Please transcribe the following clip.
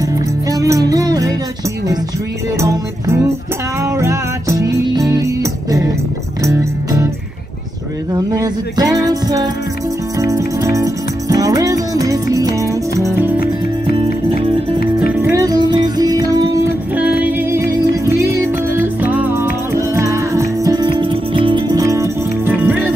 And then the way that she was treated only proved how right she's been. 'Cause rhythm is a dancer. Now rhythm is the answer. Rhythm is the only thing that keeps us all alive. Rhythm.